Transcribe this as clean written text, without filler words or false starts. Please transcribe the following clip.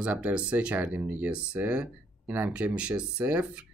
ضرب در 3 کردیم دیگه، 3، این هم که می‌شه 0.